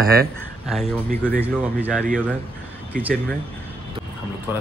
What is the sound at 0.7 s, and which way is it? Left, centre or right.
Speech, centre.